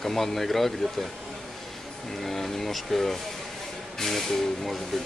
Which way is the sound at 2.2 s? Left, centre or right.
Centre.